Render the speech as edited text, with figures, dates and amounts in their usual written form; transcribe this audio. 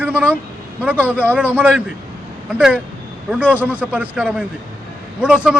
మనకు అది ఆల్రెడీ అమలైంది. అంటే రెండవ సమస్య పరిష్కారమైంది. మూడవ సమస్య.